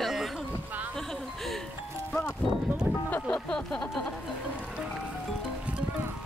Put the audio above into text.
너무 신났어.